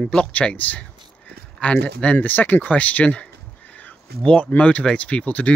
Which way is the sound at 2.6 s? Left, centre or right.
Left.